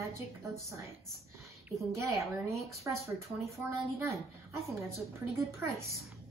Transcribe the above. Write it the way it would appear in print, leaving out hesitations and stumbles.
Magic of Science. You can get it at Learning Express for $24.99. I think that's a pretty good price.